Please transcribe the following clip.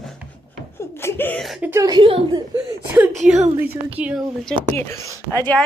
Çok iyi oldu. Çok iyi oldu. Çok iyi oldu. Çok iyi. Acayip.